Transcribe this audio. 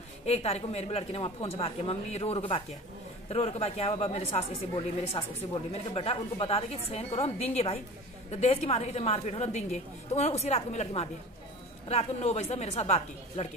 1 तारीख को मेरी लड़की ने वहाँ फोन से बात किया, मम्मी रो रो के बात किया। तो रो रो के बात किया, बाबा मेरे सास ऐसे बोली, मेरे सास ऐसे बोली। मैंने कहा बेटा उनको बता दे कि सहन करो, हम देंगे भाई, तो दहेज की मार इतने मारपीट हो हम देंगे। तो उन्होंने उसी रात को मेरी लड़की मार दिया। रात को 9 बजे तक मेरे साथ बात की लड़की।